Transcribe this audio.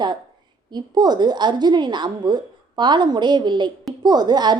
இப்போது அர்ஜுனனின் அம்பு பாலம் உடையவில்லை. இப்போது.